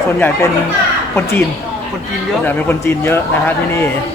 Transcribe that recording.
ส่วนใหญ่เป็นคนจีน คนจีนเยอะ ส่วนใหญ่เป็นคนจีนเยอะนะฮะที่นี่